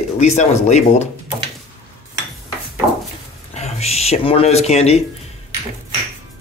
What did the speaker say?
At least that one's labeled. Oh shit, more nose candy.